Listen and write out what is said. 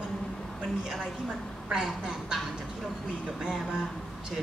มันมีอะไรที่มันแปลกแตกต่างจากที่เราคุยกับแม่บ้างเชิญ